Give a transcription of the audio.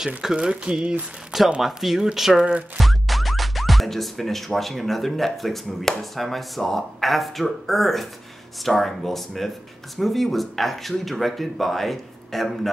Cookies, tell my future. I just finished watching another Netflix movie. This time I saw After Earth, starring Will Smith. This movie was actually directed by M.